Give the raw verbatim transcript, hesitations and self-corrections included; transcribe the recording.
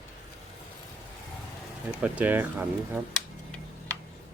ใช้ประแจขันครับ